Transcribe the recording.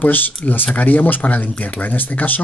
Pues la sacaríamos para limpiarla. En este caso